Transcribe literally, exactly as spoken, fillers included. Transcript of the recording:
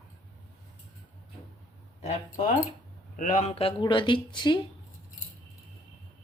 তারপর লঙ্কা গুঁড়ো দিচ্ছি।